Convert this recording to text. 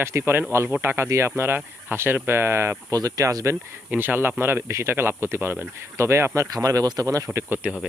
আসতে পারেন। অল্প টাকা দিয়ে আপনারা হাঁসের প্রজেক্টে আসবেন, ইনশাআল্লাহ আপনারা বেশি টাকা লাভ করতে পারবেন। তবে আপনার খামার ব্যবস্থাপনা সঠিক করতে হবে।